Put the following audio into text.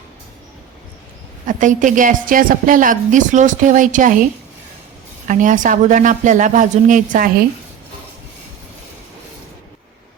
आता इथे गॅसची आच आपल्याला अगदी स्लोच ठेवायची आहे आणि हा साबुदाणा आपल्याला भाजून घ्यायचा आहे.